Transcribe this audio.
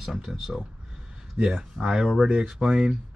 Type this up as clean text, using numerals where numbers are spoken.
Something. So yeah, I already explained.